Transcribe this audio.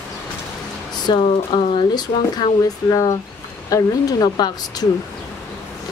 So this one comes with the original box too.